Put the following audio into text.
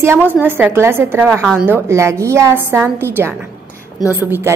Iniciamos nuestra clase trabajando la guía Santillana. Nos ubicaremos.